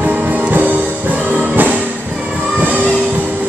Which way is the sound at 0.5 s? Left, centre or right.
Right.